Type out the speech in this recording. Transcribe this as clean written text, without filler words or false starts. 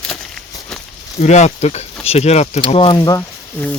Üre attık, şeker attık. Şu anda